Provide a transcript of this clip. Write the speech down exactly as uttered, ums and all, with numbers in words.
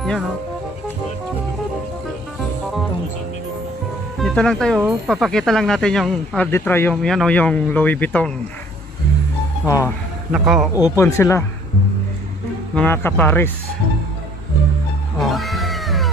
Yan oh. Dito lang tayo, papakita lang natin yung Arc de Triomphe. Yan oh, yung Louis Vuitton. Oh, naka-open sila, mga kaparis. Oh.